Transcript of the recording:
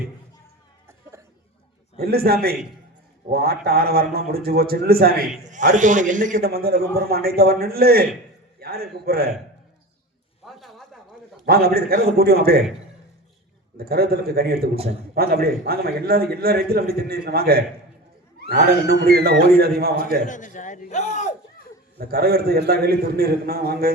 நெல்லு சாமி, உன் ஆட்ட ஆரவாரம்லாம் முடிஞ்சு போச்சு. நெல்லு சாமி, அடுத்தவனை என்னைக்கு இந்த மந்திர கூப்பிடுறோமோ அன்னைக்கு அவர் நெல்லு. யாரு கூப்பிடுற? வாங்க அப்படியே இந்த கரகத்தை கூட்டி வாங்க. அப்படியே இந்த கரகத்துல இருக்க கனி எடுத்து குடிச்சாங்க. வாங்க அப்படியே வாங்கம்மா. எல்லாரும் எல்லா இடத்துலயும் அப்படி தின்னு வாங்க. நாடகம் இன்னும் முடியல, எல்லாம் ஓடிடாதீமா வாங்க. இந்த கரகம் எடுத்து எல்லா கையிலையும் திருநீர் இருக்குன்னா வாங்க.